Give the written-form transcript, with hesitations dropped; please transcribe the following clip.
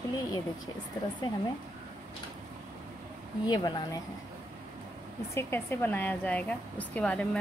के लिए ये देखिए इस तरह से हमें ये बनाने हैं। इसे कैसे बनाया जाएगा उसके बारे में।